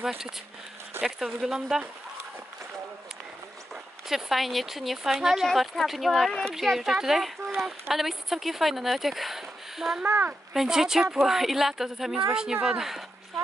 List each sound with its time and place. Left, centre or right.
1.0 s speech: centre
4.1 s speech: centre
10.0 s speech: right
10.5 s speech: centre